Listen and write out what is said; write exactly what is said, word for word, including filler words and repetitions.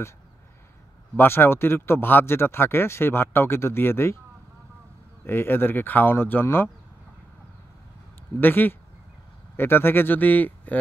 বাসায় অতিরিক্ত ভাত যেটা থাকে সেই ভাতটাও কিন্তু দিয়ে দেই এই এদেরকে খাওয়ানোর জন্য। দেখি এটা থেকে যদি।